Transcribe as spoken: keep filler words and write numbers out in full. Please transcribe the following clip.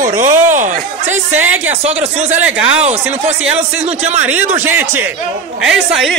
Demorou. Vocês seguem, a sogra suas é legal. Se não fosse ela, vocês não tinham marido, gente. É isso aí.